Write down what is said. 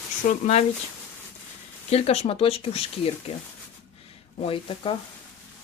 Що навіть кілька шматочків шкірки. Ой, така.